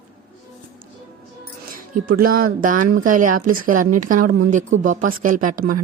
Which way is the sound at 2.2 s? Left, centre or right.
Right.